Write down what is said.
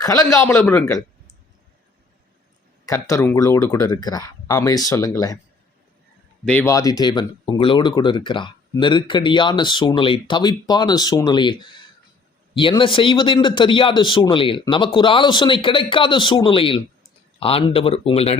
கலங்காமலும் இருங்கள். கர்த்தர் உங்களோடு கூட இருக்கிறார். ஆமே சொல்லுங்களேன். தேவாதி தேவன் உங்களோடு கூட இருக்கிறார். நெருக்கடியான சூழ்நிலை, தவிப்பான சூழ்நிலையில், என்ன செய்வது என்று தெரியாத சூழ்நிலையில், நமக்கு ஒரு ஆலோசனை கிடைக்காத சூழ்நிலையில் ஆண்டவர் உங்கள் நடு.